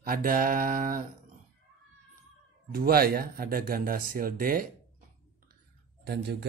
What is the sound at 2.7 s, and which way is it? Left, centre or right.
Speech, right.